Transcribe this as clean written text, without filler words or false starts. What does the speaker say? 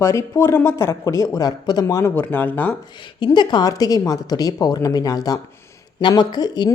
பரிபூர்ணமாக தரக்கூடிய ஒரு அற்புதமான ஒரு நாள்னால் இந்த கார்த்திகை மாதத்துடைய பௌர்ணமி நாள் தான். நமக்கு.